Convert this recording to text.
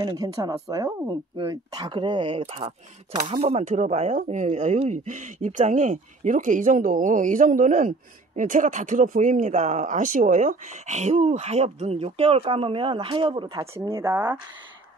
얘는 괜찮았어요? 다 그래, 다. 자, 한 번만 들어봐요. 예, 아유, 입장이 이렇게 이 정도는 제가 다 들어 보입니다. 아쉬워요? 에휴, 하엽 눈 6개월 감으면 하엽으로 다 집니다.